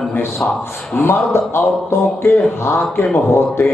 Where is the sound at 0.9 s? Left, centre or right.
Left.